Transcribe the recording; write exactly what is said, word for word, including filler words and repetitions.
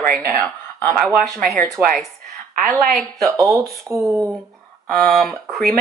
Right now. Um, I washed my hair twice. I like the old school um, cream.